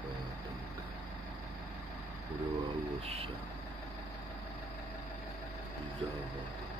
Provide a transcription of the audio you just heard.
があったのか。俺はウォッシャー。リザーバー。